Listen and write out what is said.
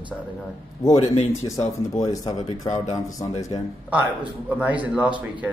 Saturday night. What would it mean to yourself and the boys to have a big crowd down for Sunday's game? Oh, it was amazing last weekend.